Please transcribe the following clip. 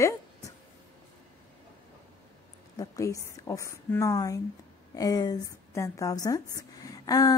The place of 9 is 10 thousandths.